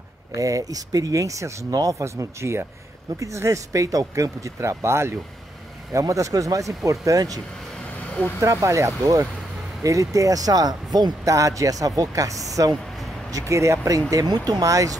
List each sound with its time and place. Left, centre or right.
0.4 s speech: right
5.9 s speech: right
8.4 s speech: right
11.3 s speech: right
14.2 s speech: right